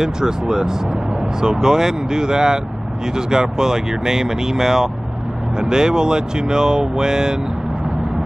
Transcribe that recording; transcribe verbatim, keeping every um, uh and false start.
Interest list. So go ahead and do that. You just gotta put like your name and email, and they will let you know when.